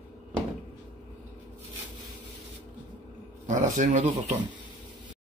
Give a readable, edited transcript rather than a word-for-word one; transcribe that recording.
Para hacer unos dos tostones.